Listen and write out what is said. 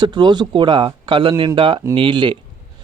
రోజు కూడా కళ్ళ నిండా నీళ్ళే.